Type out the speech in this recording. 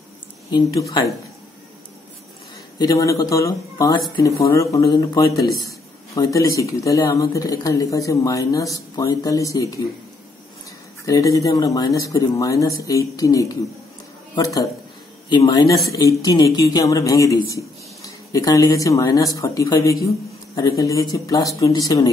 Into 5। এটা মানে কত হলো? 5 3 15, 15 3 45, 45 এ কিউব। তাহলে আমাদের এখানে লেখা আছে মাইনাস 45 এ কিউব। তাহলে এটা যদি আমরা মাইনাস করি, মাইনাস 18 এ কিউব, অর্থাৎ এই মাইনাস 18 এ কিউকে আমরা ভেঙে দিয়েছি। এখানে লিখেছি মাইনাস 45 এ কিউব আর এখানে লিখেছি প্লাস 27।